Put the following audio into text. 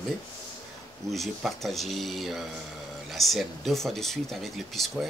Où j'ai partagé la scène deux fois de suite avec le P-Square.